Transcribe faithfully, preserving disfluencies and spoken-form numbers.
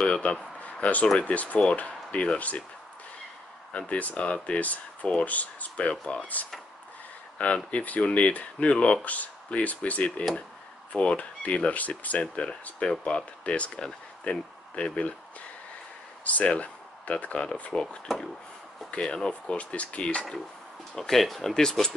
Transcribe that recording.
Toyota, uh, sorry, this Ford dealership. And these are these Ford's spare parts. And if you need new locks, please visit in Ford Dealership Center spare part desk, and then they will sell that kind of lock to you. Okay, and of course these keys too. Okay, and this was